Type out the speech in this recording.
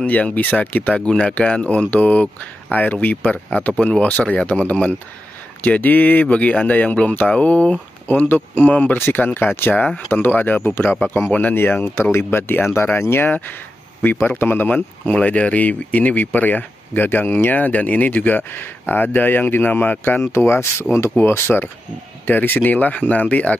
Yang bisa kita gunakan untuk air wiper ataupun washer ya teman-teman. Jadi bagi Anda yang belum tahu, untuk membersihkan kaca tentu ada beberapa komponen yang terlibat, di antaranya wiper teman-teman. Mulai dari ini wiper ya, gagangnya, dan ini juga ada yang dinamakan tuas untuk washer. Dari sinilah nanti